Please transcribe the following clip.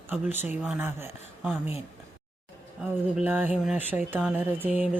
கபூல் செய்வானாக. ஆமீன். அவுது பில்லாஹி மினஷ் ஷைத்தானிர் ரஜீம்.